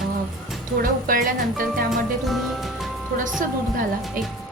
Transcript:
थोडं उकळल्यानंतर त्यामध्ये तुम्ही थोडंसं दूध घाला, एक.